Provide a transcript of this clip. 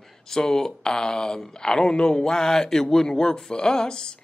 So I don't know why it wouldn't work for us.